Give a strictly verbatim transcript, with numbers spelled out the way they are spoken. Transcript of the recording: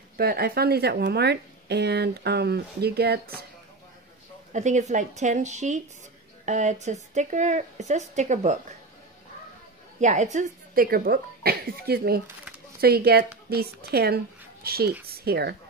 But I found these at Walmart, and um, you get, I think it's like ten sheets. Uh, it's a sticker, it's a sticker book. Yeah, it's a sticker book. Excuse me. So you get these ten sheets here.